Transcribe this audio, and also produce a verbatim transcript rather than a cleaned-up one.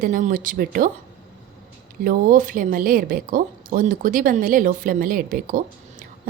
ಇದನ್ನು ಮುಚ್ಚಿಬಿಟ್ಟು ಲೋ ಫ್ಲೇಮಲ್ಲೇ ಇರಬೇಕು. ಒಂದು ಕುದಿ ಬಂದಮೇಲೆ ಲೋ ಫ್ಲೇಮಲ್ಲೇ ಇಡಬೇಕು.